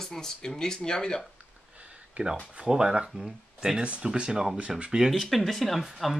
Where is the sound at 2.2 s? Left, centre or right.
Right.